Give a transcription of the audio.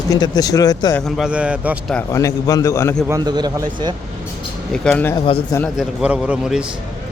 3টাতে শুরু হয়তো, এখন বাজে 10টা। অনেকে বন্ধ করে ফেলাইছে, এই কারণে ভাজছে না। যে বড় বড় মরিচ।